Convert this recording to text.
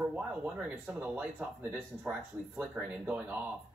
For a while, wondering if some of the lights off in the distance were actually flickering and going off.